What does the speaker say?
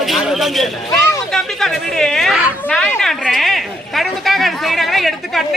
சரி, உன் தம்பி கதை விடு. நான் என்னன்றேன், கடவுளுக்காக அதை செய்யறாங்கன்னா எடுத்துக்காட்டுன்னு.